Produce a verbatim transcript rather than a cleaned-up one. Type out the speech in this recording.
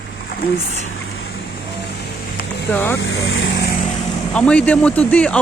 Ось. Так. А ми йдемо туди, а.